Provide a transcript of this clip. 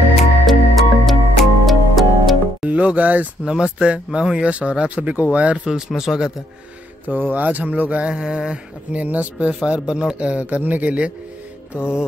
Hello guys, नमस्ते। मैं हूं यश और आप सभी को वायर फिल्म्स में स्वागत है। तो आज हम लोग आए हैं अपनी NS पे फायर बर्नआउट करने के लिए। तो।